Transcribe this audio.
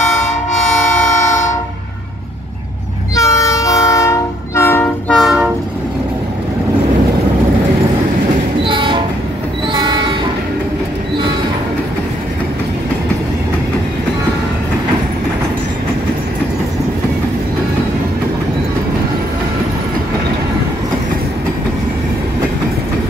(no speech)